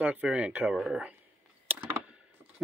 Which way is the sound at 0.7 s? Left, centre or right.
Centre.